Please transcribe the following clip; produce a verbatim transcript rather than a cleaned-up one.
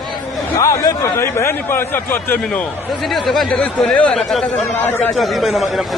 Ah, beti wataiba. Yaani pale sio tu terminal. Sasa ndio sasa ndio tolewa na kataza. Simba ina.